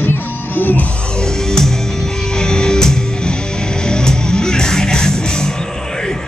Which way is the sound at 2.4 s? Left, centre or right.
Centre.